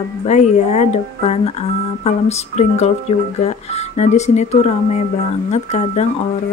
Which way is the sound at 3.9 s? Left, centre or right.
Left.